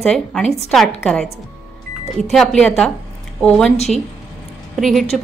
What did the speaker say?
आहे आणि स्टार्ट करायचं. तर इथे आपली आता ओव्हनची प्रीहीटची.